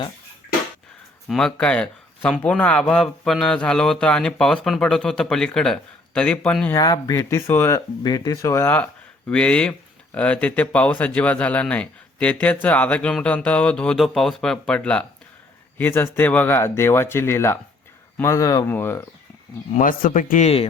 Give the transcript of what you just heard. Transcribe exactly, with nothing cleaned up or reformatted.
मग काय, संपूर्ण आभाळ पण झालं होतं आणि पाऊस पण पडत होता पलीकडं, तरी पण ह्या भेटी सोहळा भेटी सोहळा वेळी अ, तेथे पाऊस अजिबात झाला नाही. तेथेच अर्धा किलोमीटर अंतरावर धो धो पाऊस प पडला. हीच असते बघा देवाची लीला. मग अ, मस्तपैकी.